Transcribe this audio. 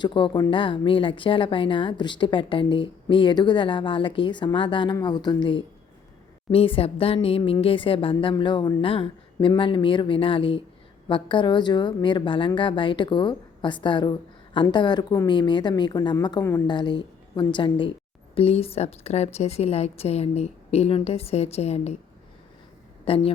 పట్టించుకోకుండా మీ లక్ష్యాలపైన దృష్టి పెట్టండి. మీ ఎదుగుదల వాళ్ళకి సమాధానం అవుతుంది. మీ శబ్దాన్ని మింగేసే బంధంలో ఉన్నా మిమ్మల్ని మీరు వినాలి. ఒక్కరోజు మీరు బలంగా బయటకు వస్తారు. అంతవరకు మీ మీద మీకు నమ్మకం ఉండాలి, ఉంచండి. ప్లీజ్ సబ్స్క్రైబ్ చేసి లైక్ చేయండి. వీలుంటే షేర్ చేయండి. ధన్యవాదాలు.